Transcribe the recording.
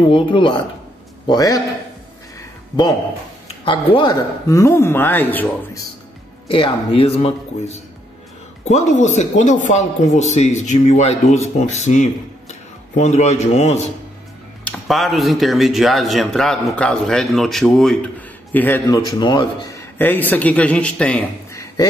Do outro lado, correto? Bom, agora, no mais, jovens, é a mesma coisa. Quando eu falo com vocês de MIUI 12.5 com Android 11, para os intermediários de entrada, no caso Redmi Note 8 e Redmi Note 9, é isso aqui que a gente tem. É